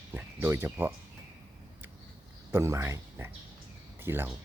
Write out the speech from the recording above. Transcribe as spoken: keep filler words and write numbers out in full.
นะโดยเฉพาะ ต้นไม้นะ ที่เรา